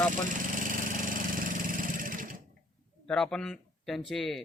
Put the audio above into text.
तर आपण त्यांचे.